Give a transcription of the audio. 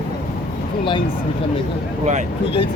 Two lines we can make. Two line. Two gates.